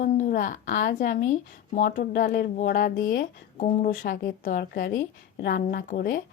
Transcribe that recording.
বন্ধুরা, আজ আমি মটর ডালের বড়া দিয়ে কুমড়ো শাকের তরকারি রান্না করে।